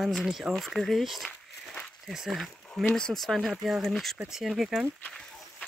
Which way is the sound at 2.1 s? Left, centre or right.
Centre.